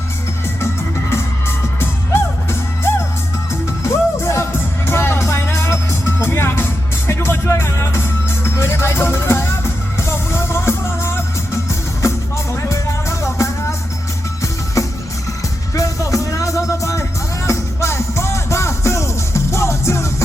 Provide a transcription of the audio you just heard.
ข้อต่อไปนะครับ ผมอยากให้ทุกคนช่วยกันนะครับ มือได้ไหมตบมือได้ไหม ตบมือพร้อมกันนะครับ ตบมือนะครับต่อไปนะครับ ช่วยตบมือนะครับต่อไป ไป One two one two.